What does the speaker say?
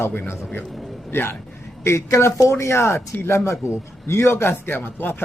ဝင်တာဆိုပြီးတော့ပြတယ်အေးကယ်လီဖိုးနီးယားထီလက်မှတ်ကိုနယူးယောက်က scam မှာသွားဖတ်။